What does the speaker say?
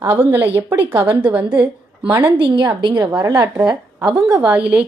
அவங்கள எப்படி கவர்ந்து வந்து மணந்தீங்க அப்படிங்கிற வரலாற்றை அவங்க வாயிலே.